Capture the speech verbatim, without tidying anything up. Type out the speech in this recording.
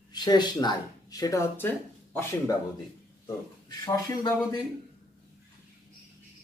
শেষ নাই, সেটা হচ্ছে অসীম ব্যবধি। তো সসীম ব্যবধি।